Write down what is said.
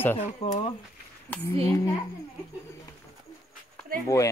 Tocó. Sí. Bueno.